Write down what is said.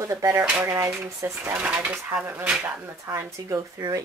With a better organizing system. I just haven't really gotten the time to go through it.